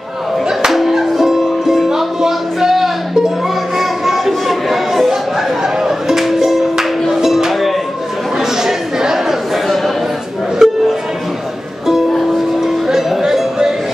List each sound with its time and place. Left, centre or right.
0.7 s music: centre
5.6 s music: centre
6.1 s music: centre
8.4 s chatter: centre
10.6 s music: centre
12.5 s music: centre